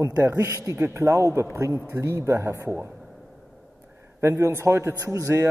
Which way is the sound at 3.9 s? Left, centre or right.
Right.